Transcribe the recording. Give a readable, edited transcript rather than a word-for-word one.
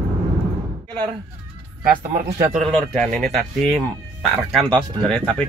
Oke lur, customerku sudah turun lur, dan ini tadi tak rekam toh sebenarnya, tapi.